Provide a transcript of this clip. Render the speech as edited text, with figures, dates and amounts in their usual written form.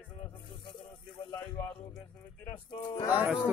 सदा संतोष सर्व श्री बल्लायु आरोग्य समृद्धिरस्तु।